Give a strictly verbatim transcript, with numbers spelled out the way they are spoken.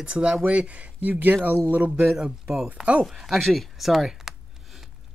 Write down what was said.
So that way you get a little bit of both. Oh, actually, sorry.